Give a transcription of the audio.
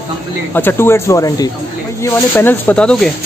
Complete. अच्छा, 2 years warranty. ये वाले पैनल्स बता दोगे?